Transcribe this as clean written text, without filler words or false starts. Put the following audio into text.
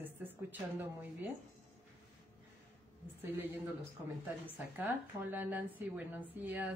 Se está escuchando muy bien. Estoy leyendo los comentarios acá. Hola Nancy, buenos días.